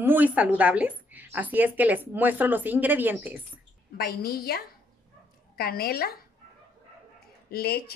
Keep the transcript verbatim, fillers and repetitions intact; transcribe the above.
Muy saludables. Así es que les muestro los ingredientes. Vainilla, canela, leche.